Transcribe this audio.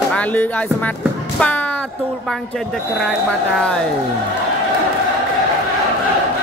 បាទលើកឲ្យស្មាត់ បាទទូលបាំងចេញទៅក្រៅបាត់ហើយ។